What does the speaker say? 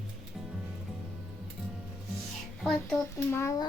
Отут мало.